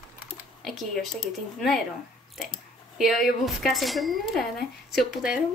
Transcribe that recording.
Aqui, este aqui tem dinheiro? Tem. Eu vou ficar sempre a melhorar, né? Se eu puder, eu